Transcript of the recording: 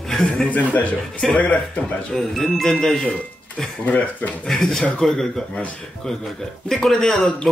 全然大丈夫。それぐらい振っても大丈夫。うん、全然大丈夫。このぐらい振っても。じゃあ、来い来い来い。マジで。来い来い来い。で、これね、